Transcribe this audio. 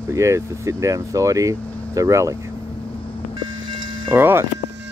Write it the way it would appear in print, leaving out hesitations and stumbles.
But yeah, it's just sitting down the side here. It's a relic. All right.